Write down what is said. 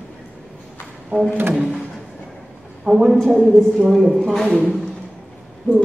Okay. I want to tell you the story of Hattie, who